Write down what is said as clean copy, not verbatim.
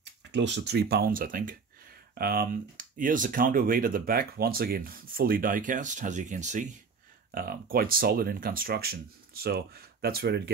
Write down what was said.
Close to 3 pounds, I think. Here's the counterweight at the back. Once again, fully die-cast, as you can see. Quite solid in construction. So that's where it gets.